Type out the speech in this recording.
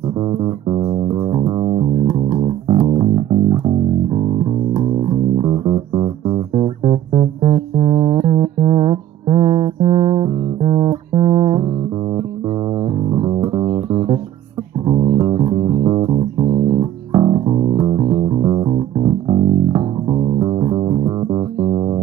(no speech)